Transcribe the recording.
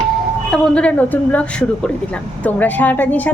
তা বন্ধুরা, নতুন ব্লগ শুরু করে দিলাম। তোমরা সারাটা দিন।